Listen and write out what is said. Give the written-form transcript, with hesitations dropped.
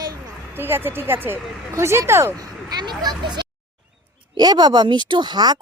ঠিক আছে, ঠিক আছে, খুশি তো? আমি খুব খুশি। এ বাবা, মিষ্টু হা।